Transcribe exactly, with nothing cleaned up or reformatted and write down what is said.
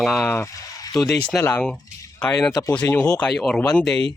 Mga two days na lang, kaya nang tapusin yung hukay or one day.